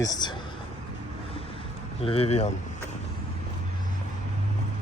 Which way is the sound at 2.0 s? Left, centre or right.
Centre.